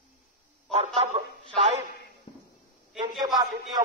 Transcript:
और तब शायद इनके पास इतनी।